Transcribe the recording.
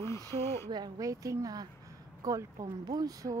Bunso, we are waiting a call from Bunso.